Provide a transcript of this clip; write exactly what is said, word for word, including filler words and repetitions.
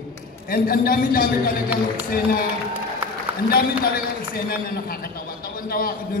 And ang dami-dami talagang eksena, ang dami talagang eksena na nakakatawa. Tawan-tawa ako dun.